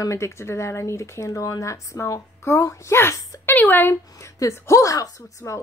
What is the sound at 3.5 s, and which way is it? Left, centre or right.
Speech, left.